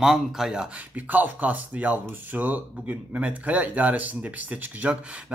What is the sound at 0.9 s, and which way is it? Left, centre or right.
Speech, right.